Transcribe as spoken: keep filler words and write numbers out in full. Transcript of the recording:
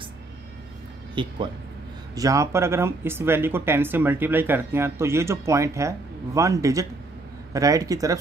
Equal. यहाँ पर अगर हम इस वैल्यू को टेन से मल्टीप्लाई करते हैं तो ये जो पॉइंट है one digit right की तरफ।